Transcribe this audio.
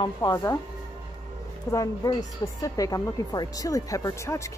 Plaza, because I'm very specific. I'm looking for a chili pepper tchotchke.